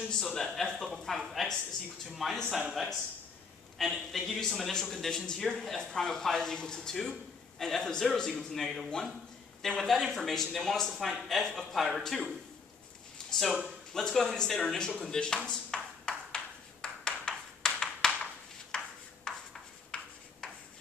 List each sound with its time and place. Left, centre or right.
0.2 s a man's voice: centre
5.5 s a man's voice: centre
8.6 s speech: centre
16.8 s a sound: centre
19.9 s writing: left